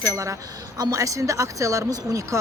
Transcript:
Aksiyalara. Amma əslində aksiyalarımız unikaldır.